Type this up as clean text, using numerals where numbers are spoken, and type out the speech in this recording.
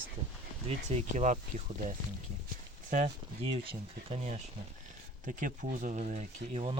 Дивіться, які лапки худесенькі. Це дівчинка, звісно. Таке пузо велике. І воно.